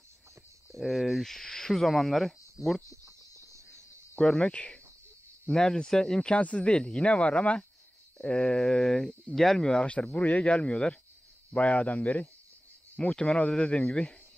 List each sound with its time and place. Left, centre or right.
0.7 s speech: centre
3.3 s cricket: right
4.2 s speech: centre
6.3 s speech: left
13.1 s speech: centre